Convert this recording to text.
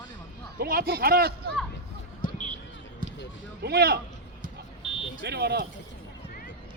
동호 앞으로 가라. 동호야 내려와라.